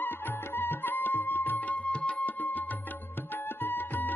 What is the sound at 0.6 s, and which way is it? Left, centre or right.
Music, left.